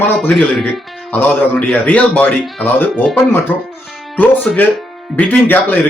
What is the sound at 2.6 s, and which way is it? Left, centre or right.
Speech, left.